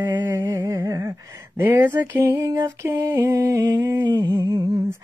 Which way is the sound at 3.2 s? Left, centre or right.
Right.